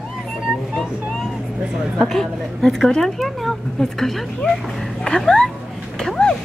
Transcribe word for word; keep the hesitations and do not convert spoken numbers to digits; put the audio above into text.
Okay, let's go down here now. Let's go down here. Come on, come on.